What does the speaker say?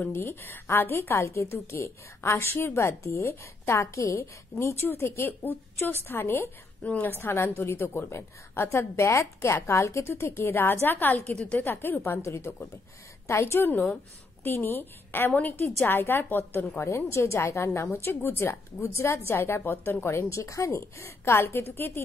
চণ্ডী আগে কালকেতুকে আশীর্বাদ দিয়ে তাকে নিচু থেকে উচ্চ স্থানে স্থানান্তরিত করবেন, অর্থাৎ ব্যাদ কালকেতু থেকে রাজা কালকেতুতে তাকে রূপান্তরিত করবেন। তাই জন্য তিনি এমন একটি জায়গার পত্তন করেন যে জায়গার নাম হচ্ছে গুজরাট। গুজরাট জায়গার পত্তন করেন, যেখানে কালকেতুকে তিনি